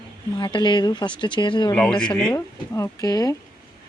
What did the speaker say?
మాట లేదు. ఫస్ట్ చీర చూడండి. Blouse ఇది. అసలు ఓకే.